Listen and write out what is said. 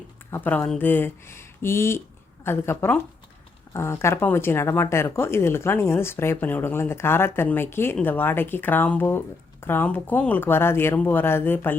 அப்புறம் வந்து ஈ, அதுக்கப்புறம் கரப்பான்பூச்சி நடமாட்டம் இருக்கும். இதுகளுக்கெல்லாம் நீங்கள் வந்து ஸ்ப்ரே பண்ணி விடுங்களேன். இந்த காரத்தன்மைக்கு, இந்த வாடைக்கு கிராம்புக்கும் உங்களுக்கு வராது, எறும்பு வராது, பல்லி.